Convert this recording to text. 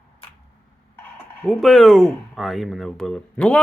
Убив! А, і мене вбили. Ну ладно.